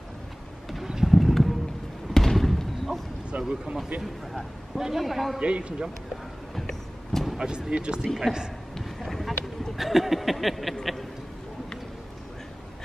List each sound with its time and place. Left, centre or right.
1.0 s a sound: centre
2.1 s basketball bounce: centre
3.3 s a sound: right
4.0 s speech: centre
5.4 s a man's voice: right
6.5 s vehicle: centre
7.3 s a man's voice: right
8.2 s a man's voice: centre
8.7 s a sound: centre
9.8 s speech: centre